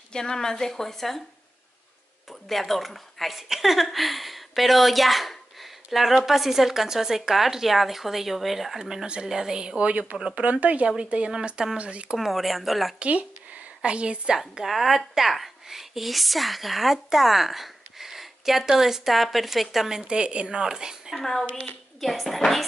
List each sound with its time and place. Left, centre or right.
0.1 s a woman's voice: centre
2.4 s speech: centre
9.0 s speech: right
9.3 s a woman's voice: centre
9.8 s speech: right
12.2 s speech: centre
13.0 s a sound: right
13.8 s speech: right
14.6 s a woman's voice: centre
20.1 s speech: right
21.1 s a woman's voice: centre